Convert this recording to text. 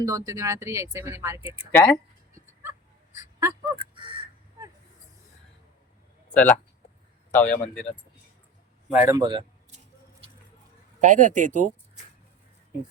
2-3 वेळा तरी यायचंय म्हणजे मार्केटला. काय? चला जाऊया मंदिरात. मॅडम बघा काय करते तू.